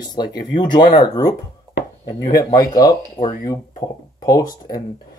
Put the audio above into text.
Like, if you join our group and you hit Mike up or you post and